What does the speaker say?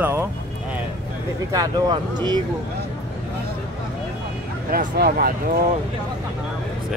Ó. É, amplificador antigo, transformador.